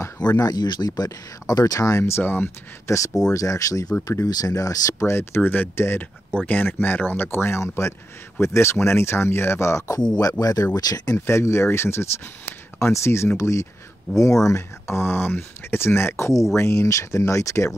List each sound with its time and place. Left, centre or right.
0.3 s speech: left
2.0 s speech: left
2.9 s speech: left
3.3 s speech: left
5.0 s speech: left
7.2 s speech: left
10.4 s speech: left
11.1 s speech: left
14.9 s speech: left